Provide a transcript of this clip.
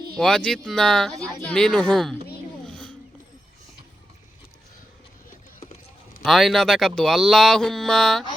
ওয়াজিদনা মিনহুম। আয়না দেখাতো। আল্লাহুম্মা।